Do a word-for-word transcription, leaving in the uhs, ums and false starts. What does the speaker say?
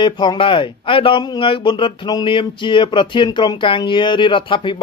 ផងដែរ។ ឯកឧត្តមងៅប៊ុនរិទ្ធក្នុងនាមជាប្រធានក្រុមការងាររាជរដ្ឋាភិ